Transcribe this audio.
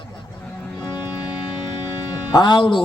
આવડું.